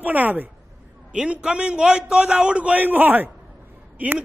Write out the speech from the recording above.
પણ આવે. ઇનકમિંગ હોય તો જ આઉટ ગોઈંગ હોય. ઇન.